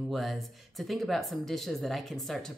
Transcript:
Was to think about some dishes that I can start to